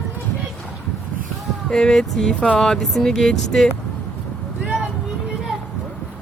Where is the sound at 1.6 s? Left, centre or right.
Centre.